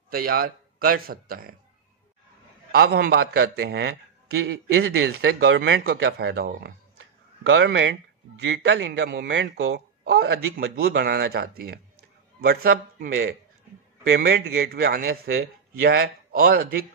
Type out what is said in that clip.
तैयार कर सकता है। अब हम बात करते हैं कि इस डील से गवर्नमेंट को क्या फ़ायदा होगा। Government digital India movement को और अधिक मजबूत बनाना चाहती है। व्हाट्सएप में पेमेंट गेटवे आने से यह और अधिक।